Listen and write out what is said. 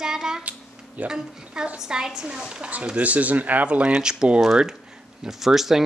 Dada. Yep. Outside to melt the ice. So this is an avalanche board. The first thing